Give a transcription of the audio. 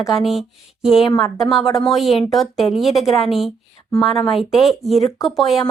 కానీ ఏం అర్థం అవ్వడమో ఏంటో తెలియదు గ్రాని, మనమైతే ఇరుక్కుపోయాం.